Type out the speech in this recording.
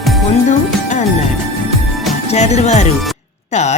ముందు అన్నాడు. ఆచార్యుల వారు.